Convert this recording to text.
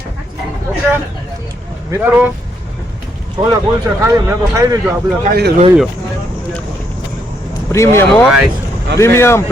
Okay મિત્રો, છોલે કુલચા ખાઈ, મેં તો ખાઈ લીધું, આ બધા ખાઈ છે, જોઈ લો. પ્રીમિયમ હો, પ્રીમિયમ.